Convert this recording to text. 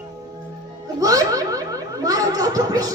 ભગવાન, મારો ચોથો પ્રશ્ન.